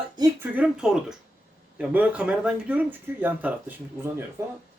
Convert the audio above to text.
İlk figürüm Thor'dur. Ya böyle kameradan gidiyorum çünkü yan tarafta şimdi uzanıyorum falan.